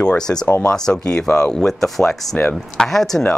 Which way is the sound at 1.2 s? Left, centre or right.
Left.